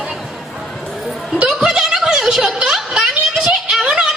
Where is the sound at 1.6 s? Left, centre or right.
Centre.